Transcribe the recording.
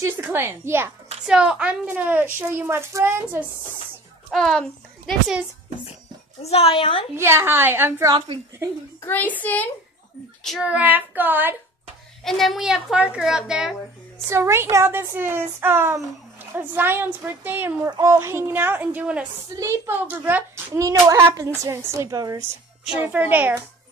Choose the clan. Yeah. So I'm gonna show you my friends. This is Zion. Yeah, hi. I'm dropping things. Grayson, Giraffe God, and then we have Parker up there. So right now this is Zion's birthday, and we're all hanging out and doing a sleepover, bruh. And you know what happens during sleepovers. Truth or dare.